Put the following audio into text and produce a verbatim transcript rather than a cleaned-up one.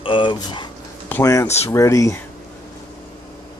Of plants ready.